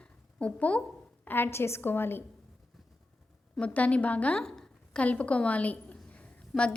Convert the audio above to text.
ఉప్పు యాడ్ చేసుకోవాలి. మొత్తాన్ని బాగా కలుపుకోవాలి.